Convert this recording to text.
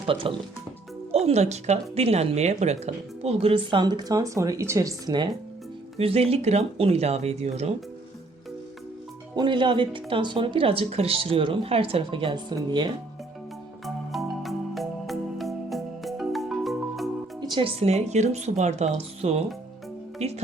Kapatalım. 10 dakika dinlenmeye bırakalım. Bulgur ıslandıktan sonra içerisine 150 gram un ilave ediyorum. Un ilave ettikten sonra birazcık karıştırıyorum her tarafa gelsin diye. İçerisine yarım su bardağı su, bir